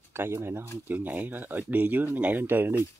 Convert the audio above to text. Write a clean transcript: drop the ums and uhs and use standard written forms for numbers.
Cây chỗ này nó không chịu nhảy, nó ở đi dưới nó nhảy lên trên nó đi.